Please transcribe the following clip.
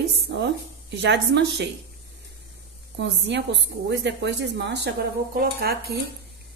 Ó, já desmanchei. Cozinha cuscuz, depois desmancha. Agora eu vou colocar aqui.